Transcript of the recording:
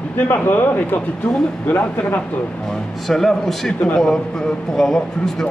Du démarreur et quand il tourne, de l'alternateur. Ouais. Celle-là aussi pour avoir plus de.